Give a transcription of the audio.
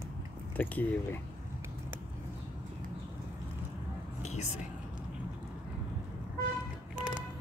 Такие вы кисы.